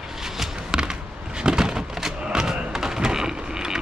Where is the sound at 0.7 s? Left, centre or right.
Right.